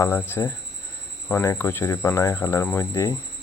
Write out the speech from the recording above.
আছে, অনেক কচুরিপানা এই খালের মধ্যেই।